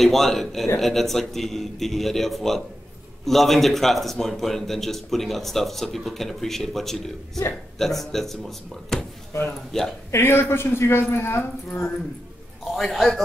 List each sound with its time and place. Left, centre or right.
0.0 s a man's voice: centre
10.1 s speech: left
12.7 s a man's voice: centre